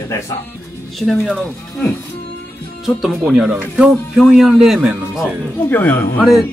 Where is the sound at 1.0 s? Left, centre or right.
Centre.